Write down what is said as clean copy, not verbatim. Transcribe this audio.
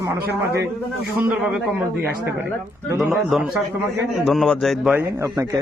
মানুষের মাঝে সুন্দরভাবে কম্বল দিয়ে আসতে পারি। ধন্যবাদ তোমাকে। ধন্যবাদ জাহিদ ভাই আপনাকে।